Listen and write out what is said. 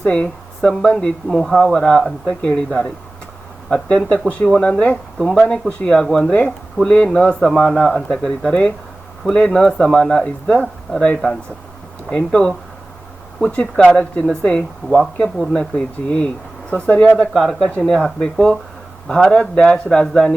ಸೆ ಸಂಬಂಧಿತ ಮುಹಾವರ ಅಂತ ಕೇಳಿದ್ದಾರೆ. ಅತ್ಯಂತ ಖುಷಿ ಹೋನ ಅಂದರೆ ತುಂಬಾನೇ ಖುಷಿಯಾಗುವ ಅಂದರೆ ಫುಲೆ ನ ಸಮಾನ ಅಂತ ಕರೀತಾರೆ. ಫುಲೆ ನ ಸಮಾನ is the right answer. 8, ಉಚಿತ ಕಾರಕ ಚಿಹ್ನೆ ಸೆ ವಾಕ್ಯ ಪೂರ್ಣ ಕೀಜಿಯೇ. ಸೊ ಸರಿಯಾದ ಕಾರಕ ಚಿಹ್ನೆ ಹಾಕಬೇಕು. ಭಾರತ್ ಡ್ಯಾಶ್ ರಾಜಧಾನಿ.